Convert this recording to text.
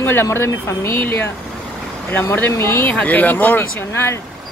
El amor de mi familia, el amor de mi hija, que es incondicional.